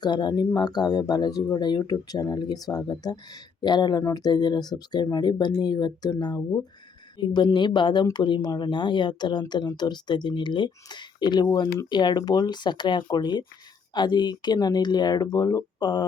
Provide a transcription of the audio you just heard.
ನಮಸ್ಕಾರ, ನಿಮ್ಮ ಕಾವ್ಯ ಬಾಲಾಜಿಗೌಡ ಯೂಟ್ಯೂಬ್ ಚಾನಲ್ಗೆ ಸ್ವಾಗತ. ಯಾರೆಲ್ಲ ನೋಡ್ತಾ ಇದ್ದೀರಾ, ಸಬ್ಸ್ಕ್ರೈಬ್ ಮಾಡಿ. ಬನ್ನಿ, ಇವತ್ತು ನಾವು ಈಗ ಬನ್ನಿ ಬಾದಾಮ್ ಪುರಿ ಮಾಡೋಣ. ಯಾವ ಥರ ಅಂತ ನಾನು ತೋರಿಸ್ತಾ ಇದ್ದೀನಿ. ಇಲ್ಲಿ 2 ಬೌಲ್ ಸಕ್ಕರೆ ಹಾಕ್ಕೊಳ್ಳಿ. ಅದಕ್ಕೆ ನಾನು ಇಲ್ಲಿ 2 ಬೌಲು.